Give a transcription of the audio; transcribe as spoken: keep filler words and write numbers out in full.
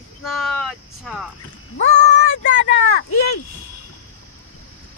इतना अच्छा। बहुत ज्यादा। ये।